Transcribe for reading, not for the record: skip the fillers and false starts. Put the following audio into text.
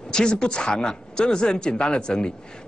其实不长啊，真的是很简单的整理。